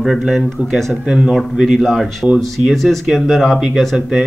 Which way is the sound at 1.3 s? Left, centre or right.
Centre.